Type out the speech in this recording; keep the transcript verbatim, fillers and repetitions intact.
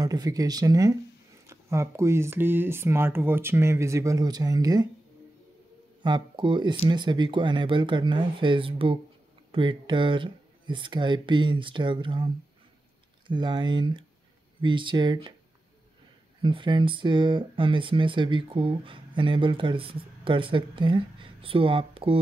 Notification है, आपको easily smart watch में विजिबल हो जाएंगे। आपको इसमें सभी को एनेबल करना है, Facebook, Twitter, Skype, Instagram, Line, WeChat. And friends, हम इसमें सभी को एनेबल कर कर सकते हैं। सो आपको।